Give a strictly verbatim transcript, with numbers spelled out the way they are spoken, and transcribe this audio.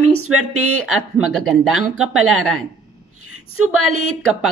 Swerte at magagandang kapalaran. Subalit kapag